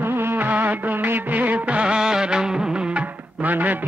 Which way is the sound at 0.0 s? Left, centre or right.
Right.